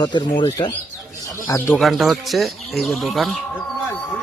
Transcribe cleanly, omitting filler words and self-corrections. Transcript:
হাতের মোড় এটা। আর দোকানটা হচ্ছে এই যে দোকান।